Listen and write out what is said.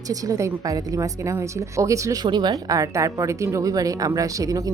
ইচ্ছে ছিল, তাই পায়রাতেলি মাছ কেনা হয়েছিল। ও গেছিলো শনিবার, আর তারপরের দিন রবিবারে আমরা সেদিনও কিন্তু।